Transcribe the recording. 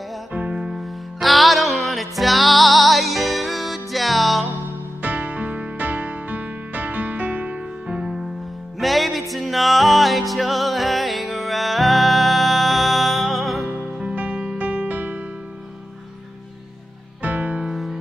I don't wanna tie you down. Maybe tonight you'll hang around.